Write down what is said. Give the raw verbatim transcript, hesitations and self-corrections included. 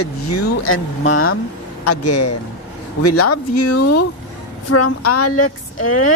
You and Mom again. We love you from Alex and